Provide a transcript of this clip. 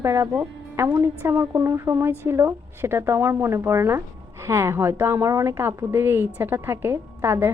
বেড়াবো, এমন ইচ্ছা আমার কোনো সময় ছিল সেটা তো আমার মনে পড়ে না। হ্যাঁ, হয়তো আমার অনেক আপুদের এই ইচ্ছাটা থাকে, তাদের।